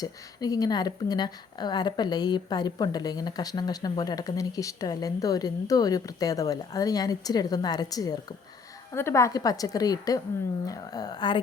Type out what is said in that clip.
എനിക്കിങ്ങനെ അരപ്പിങ്ങനെ, അരപ്പല്ല, ഈ പരിപ്പുണ്ടല്ലോ ഇങ്ങനെ കഷ്ണം കഷ്ണം പോലെ കിടക്കുന്നത് എനിക്കിഷ്ടമല്ല. എന്തോ ഒരു പ്രത്യേകത പോലെ. അതിന് ഞാൻ ഇച്ചിരി എടുത്തൊന്ന് അരച്ച് ചേർക്കും. എന്നിട്ട് ബാക്കി പച്ചക്കറി ഇട്ട്.